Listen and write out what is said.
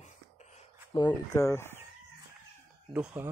Mga ika duha.